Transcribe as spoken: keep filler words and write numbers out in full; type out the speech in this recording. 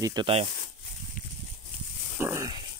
Dito tayo.